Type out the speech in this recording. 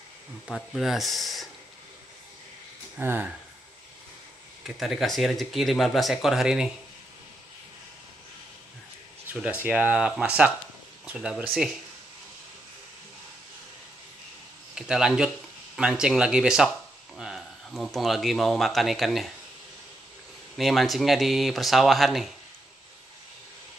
14. Nah, kita dikasih rezeki 15 ekor hari ini. Sudah siap masak, sudah bersih. Kita lanjut mancing lagi besok. Nah, mumpung lagi mau makan ikannya. Ini mancingnya di persawahan nih.